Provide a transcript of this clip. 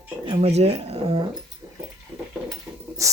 म्हणजे.